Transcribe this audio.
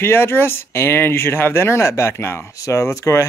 address, and you should have the internet back now. So let's go